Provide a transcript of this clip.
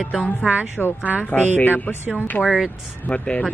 Itong Fascio Cafe, tapos yung Courts Hotel.